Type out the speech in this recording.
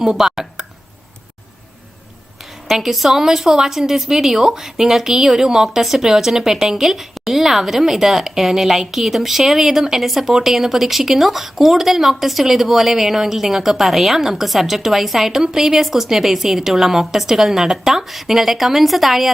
Mubarak. Thank you so much for watching this video. നിങ്ങൾക്ക് ഈ ഒരു മോക്ക് test പ്രയോജനപ്പെട്ടെങ്കിൽ എല്ലാവരും ഇത് എന്നെ ലൈക്ക് ചെയ്തും ഷെയർ ചെയ്തും എന്നെ സപ്പോർട്ട് ചെയ്യുമെന്ന് പ്രതീക്ഷിക്കുന്നു. കൂടുതൽ മോക്ക് ടെസ്റ്റുകൾ ഇതുപോലെ വേണമെങ്കിൽ നിങ്ങൾക്ക് പറയാം. നമുക്ക് സബ്ജക്ട് വൈസ് ആയിട്ടും പ്രീവിയസ് ക്വസ്റ്റിനെ ബേസ് ചെയ്തിട്ടുള്ള മോക്ക് ടെസ്റ്റുകൾ നടത്താം. നിങ്ങളുടെ കമന്റ്സ് താഴെ.